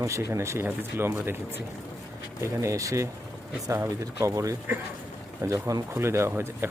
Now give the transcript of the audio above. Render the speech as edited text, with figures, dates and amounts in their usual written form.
সেখানে সেই হাদিসগুলো আমরা দেখেছি। এখানে এসে সাহাবীদের কবরে যখন খুলে দেওয়া হয়।